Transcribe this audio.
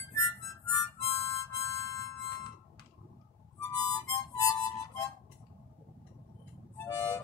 (no speech)